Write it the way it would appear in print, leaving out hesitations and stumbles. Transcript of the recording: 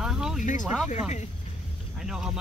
Oh, you're welcome. I know how much.